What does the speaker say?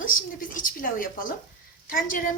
Şimdi biz iç pilavı yapalım. Tencereme